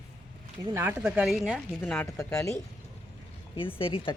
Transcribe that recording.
இது நாட்டு தக்காளிங்க. இது நாட்டு தக்காளி, இது செரி தக்காளி.